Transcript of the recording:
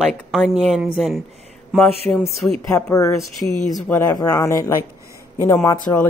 Like onions and mushrooms, sweet peppers, cheese, whatever on it. Like, you know, mozzarella.